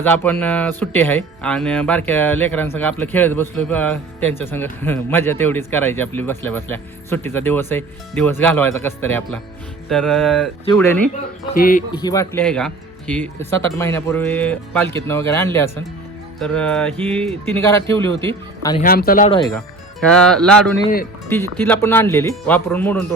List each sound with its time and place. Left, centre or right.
0.0 s a man's voice: centre
11.5 s speech: left
11.9 s a man's voice: centre
18.8 s a man's voice: left; by 23.0 s centre